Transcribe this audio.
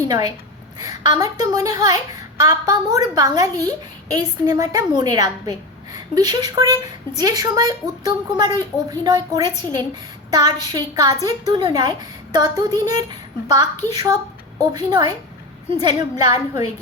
অভিনয়। আমার তো মনে হয় আপামর বাঙালি এই সিনেমাটা মনে রাখবে। বিশেষ করে যে সময় উত্তম কুমার ওই অভিনয় করেছিলেন, তার সেই কাজের তুলনায় ততদিনের বাকি সব অভিনয় যেন ম্লান হয়ে।